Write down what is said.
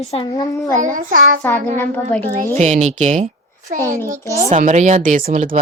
సంఘము వల్ల సాగనంపబడి ఫేనికే, ఫేనికే, సమరయ దేశముల.